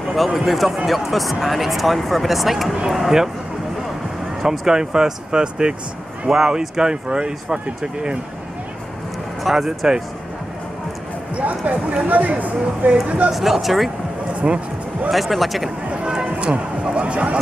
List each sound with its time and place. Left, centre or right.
0.1 s speech: centre
4.4 s speech: centre
9.4 s speech: centre
11.3 s speech: right
13.3 s speech: centre
14.4 s speech: centre
15.0 s speech: centre
15.9 s run: right
16.8 s speech: right